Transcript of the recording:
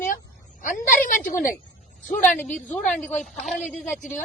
అందరి మంచిగున్నాయి. చూడండి, మీరు చూడండి, పారలు ఎన్ని చచ్చినాయో.